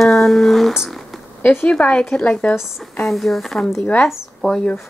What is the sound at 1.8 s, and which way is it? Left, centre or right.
Speech, left.